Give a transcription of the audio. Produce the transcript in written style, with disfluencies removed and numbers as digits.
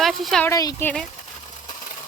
ആശിഷ് അവിടെ ഇരിക്കാണ്.